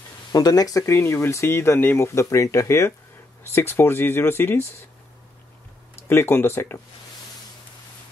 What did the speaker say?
On the next screen you will see the name of the printer here, 6400 series. Click on the setup.